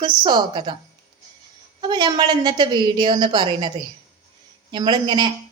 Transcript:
സ്വാഗതം. അപ്പോൾ നമ്മൾ ഇന്നത്തെ വീഡിയോ എന്ന് പറയുന്നത്, നമ്മളിങ്ങനെ